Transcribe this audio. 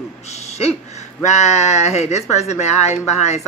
Shoot. Right. This person been hiding behind